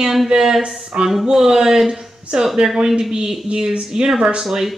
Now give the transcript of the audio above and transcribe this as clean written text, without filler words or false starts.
Canvas, on wood. So they're going to be used universally.